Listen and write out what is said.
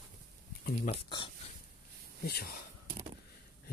見ますか。よいしょ。